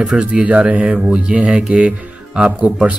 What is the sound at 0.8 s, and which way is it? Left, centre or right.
Speech, centre.